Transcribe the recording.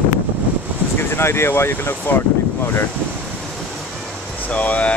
Just gives you an idea what you can look forward to when you come out here. So.